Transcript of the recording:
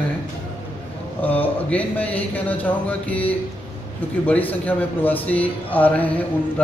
Again मैं यही कहना चाहूँगा कि क्योंकि बड़ी संख्या में प्रवासी आ रहे हैं उन।